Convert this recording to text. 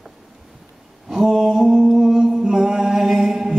Hold my